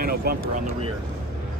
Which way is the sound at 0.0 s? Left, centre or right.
Right.